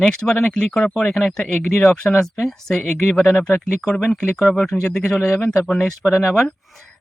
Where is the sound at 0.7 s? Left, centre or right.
Left.